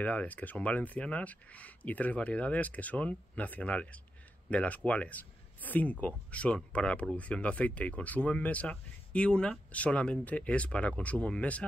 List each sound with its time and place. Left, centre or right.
0.0 s speech: left